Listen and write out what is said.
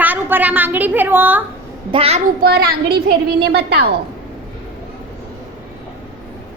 ધાર ઉપર આમ આંગળી ફેરવો. ધાર ઉપર આંગળી ફેરવીને બતાવો.